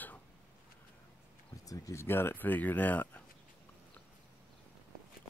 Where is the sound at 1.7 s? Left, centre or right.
Left.